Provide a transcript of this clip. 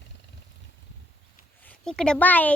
इकडे बाय.